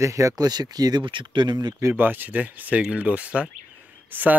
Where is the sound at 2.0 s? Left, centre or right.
Right.